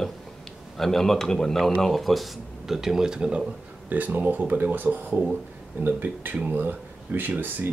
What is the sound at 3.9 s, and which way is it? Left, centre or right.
Speech, right.